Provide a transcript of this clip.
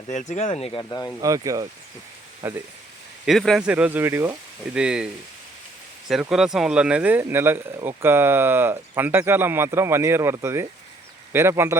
తెలుసు కదా నీకు, అర్థమైంది. Okay okay. అది ఇది ఫ్రెండ్స్ ఈరోజు వీడియో. ఇది చెరుకు రసం వల్ల అనేది నెల ఒక పంటకాలం మాత్రం 1 ఇయర్ పడుతుంది. వేరే పంటలు.